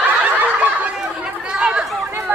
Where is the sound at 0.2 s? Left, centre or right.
Right.